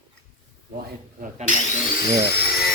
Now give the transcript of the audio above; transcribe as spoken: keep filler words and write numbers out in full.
บ่เฮ็ดเพื่อกันได้เด้อ เออ